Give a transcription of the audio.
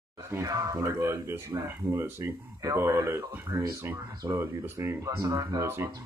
Hail Mary, full of grace, the Lord is with thee. Blessed art thou amongst